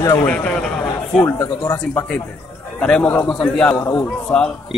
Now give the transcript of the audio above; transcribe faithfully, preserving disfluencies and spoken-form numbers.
La vuelta. Full de cotorra sin paquete. Estaremos creo con Santiago, Raúl, ¿sabes?